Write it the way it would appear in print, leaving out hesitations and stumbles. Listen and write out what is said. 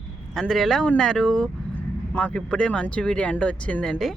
అందరు ఎలా ఉన్నారు? మాకు ఇప్పుడే మంచు వీడి ఎండ వచ్చిందండి.